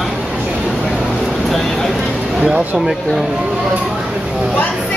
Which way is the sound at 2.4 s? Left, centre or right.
Centre.